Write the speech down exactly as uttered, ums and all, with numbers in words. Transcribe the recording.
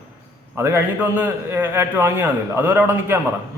അത് കഴിഞ്ഞിട്ടൊന്ന് ഏ- ഏറ്റുവാങ്ങിയാൽ മതിയല്ലോ. അതുവരെ അവിടെ നിൽക്കാൻ പറ.